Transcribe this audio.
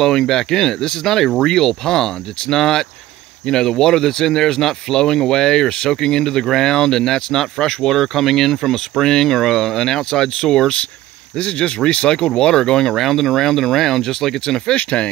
Flowing back in it. This is not a real pond. It's not, you know, the water that's in there is not flowing away or soaking into the ground, and that's not fresh water coming in from a spring or an outside source. This is just recycled water going around and around and around, just like it's in a fish tank.